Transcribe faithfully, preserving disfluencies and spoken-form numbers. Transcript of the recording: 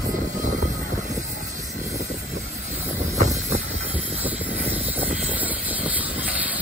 (no speech)